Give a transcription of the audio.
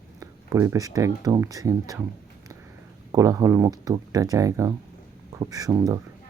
পরিবেশটা একদম ছিমছাম, কোলাহল মুক্ত একটা জায়গা, খুব সুন্দর।